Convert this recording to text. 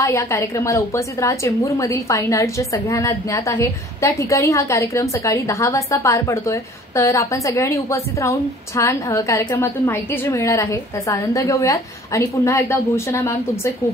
या कार्यक्रमाला उपस्थित राहा. चेंबूरमधील फाईन आर्ट जे सगळ्यांना ज्ञात आहे त्या ठिकाणी हा कार्यक्रम सकाळी 10 वाजता पार पडतोय. तर आपण सगळ्यांनी उपस्थित राहून छान कार्यक्रमातून माहिती जी मिळणार आहे त्याचा आनंद घेऊयात. आणि पुन्हा एकदा भूषणा मॅम, तुमचे खूप